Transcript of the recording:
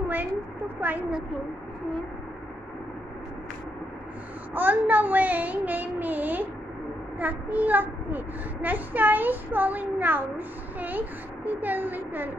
Went to find the king. On the way they met Lucky Lucky. The sky is falling down, say Little Little.